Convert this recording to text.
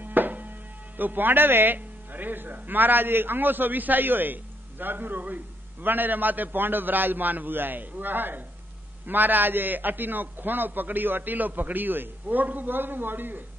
तो पांडव है। अरे महाराज एक अंगोसो विसायो है। जादू रो भाई। वणेरे माथे पांडव विराजमान हुआ है। हुआ है। महाराज अटीनो खोणो पकड़ियो, अटीलो पकड़ियो है। कोट को बहुत माड़ी है।